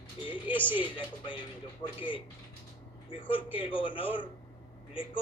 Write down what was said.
Ese es el acompañamiento, porque mejor que el gobernador le